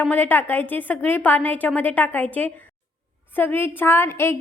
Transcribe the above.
मध्ये टाकायची, सगळी पानं याच्यामध्ये टाकायचे, सगळी छान एक.